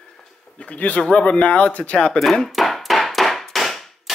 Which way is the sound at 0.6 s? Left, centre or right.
Left.